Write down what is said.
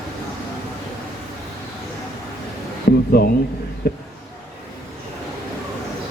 ภิกษุสงฆ์